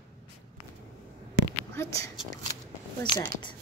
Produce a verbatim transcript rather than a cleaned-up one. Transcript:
What was that?